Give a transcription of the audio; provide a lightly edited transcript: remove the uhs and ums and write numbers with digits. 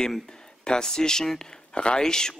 Dem Persischen Reich.